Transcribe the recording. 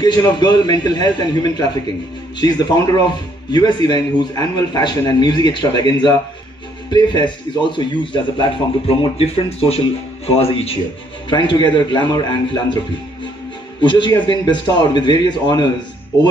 Education of girl mental health and human trafficking. She is the founder of US Event, whose annual fashion and music extravaganza Playfest is also used as a platform to promote different social causes each year, trying together glamour and philanthropy. Ushashi has been bestowed with various honors over